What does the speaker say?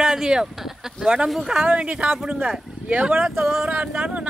உடம்புக்காக வேண்டி சாப்பிடுங்க. எவ்வளோ சோறாக இருந்தாலும்.